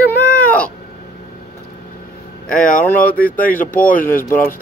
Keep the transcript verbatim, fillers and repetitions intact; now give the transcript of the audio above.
Him out. Hey, I don't know if these things are poisonous, but I'm